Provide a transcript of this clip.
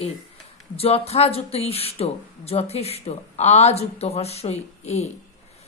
এ। যথাযুক্ত ইষ্ট যথেষ্ট, আযুক্ত হর্ষই এ।